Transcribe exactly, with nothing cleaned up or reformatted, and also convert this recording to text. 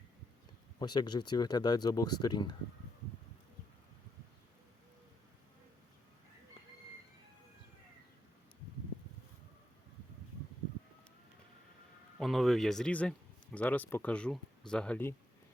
Ось як живці виглядають з обох сторін. Оновив я зрізи. Зараз покажу взагалі.